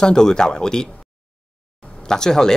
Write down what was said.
相對會較為好啲。嗱，最後嚟。